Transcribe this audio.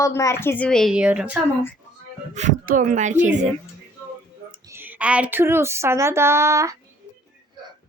Merkezi veriyorum. Tamam. Futbol merkezi. Ertuğrul, sana da.